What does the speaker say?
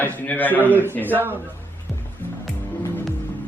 Şimdi ben anlatayım. Sen anlat.